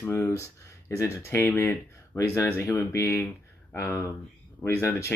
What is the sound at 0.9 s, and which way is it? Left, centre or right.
Speech, left.